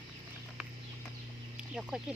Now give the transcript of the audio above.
เดี๋ยวค่อยกิน